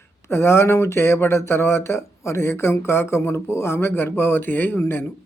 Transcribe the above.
ప్రదానము చేయబడ్డ తర్వాత వారు ఏకం కాక మునుపు ఆమె గర్భవతి అయి ఉండెను.